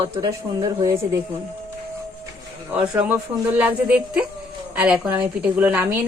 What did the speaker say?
কতটা সুন্দর হয়েছে দেখুন, অসম্ভব সুন্দর লাগছে দেখতে। আর এখন আমি পিঠেগুলো নামিয়ে।